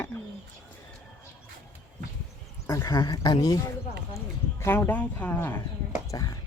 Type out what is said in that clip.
นะคะอันนี้ เข้าได้ค่ะจ้า